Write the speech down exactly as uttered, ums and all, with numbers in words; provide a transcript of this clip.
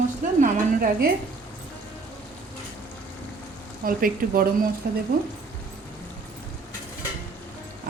মশলা নামানোর আগে অল্প একটু গরম মশলা দেব।